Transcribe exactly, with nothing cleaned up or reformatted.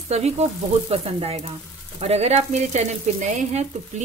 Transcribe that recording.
सभी को बहुत पसंद आएगा। और अगर आप मेरे चैनल पे नए हैं तो प्लीज।